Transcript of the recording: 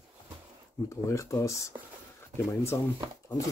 Mit euch das gemeinsam anzuschauen.